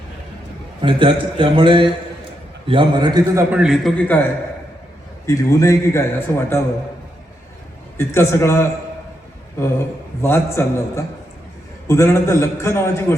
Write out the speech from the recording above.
आणि त्यामुळे या मराठीतच आपण लिहितो की काय, की लिहू नये की काय असं वाटावं, इतका सगळा वाद चालला होता. उदाहरणार्थ लख्ख नावाची गोष्ट.